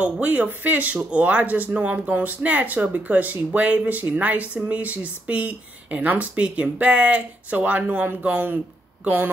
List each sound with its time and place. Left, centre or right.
0.0 s speech: right